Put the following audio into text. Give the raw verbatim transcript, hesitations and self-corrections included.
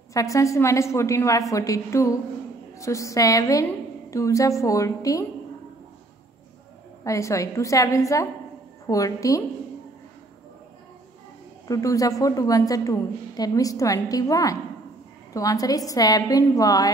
Fraction is minus fourteen by forty-two. So seven twos are fourteen. Oh, sorry, two sevens are fourteen, two twos are four, two ones are two. That means twenty-one. So answer is seven by.